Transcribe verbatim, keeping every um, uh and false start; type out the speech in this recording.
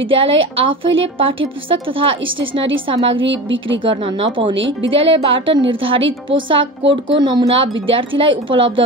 विद्यालय आफैले पाठ्यपुस्तक तथा स्टेसनरी सामग्री बिक्री गर्न नपाउने, विद्यालयबाट निर्धारित पोसाक कोडको नमुना विद्यार्थीलाई उपलब्ध।